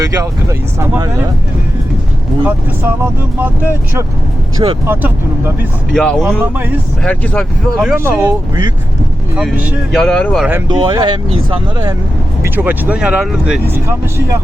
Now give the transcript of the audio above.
Bölge halkı da, insanlar Ama benim da katkı sağladığım madde çöp. Çöp. Atık durumda. Biz Ya onu anlamayız. Herkes hafife alıyor ama o büyük yararı var. Hem doğaya hem insanlara hem birçok açıdan yararlı. Biz kamışı.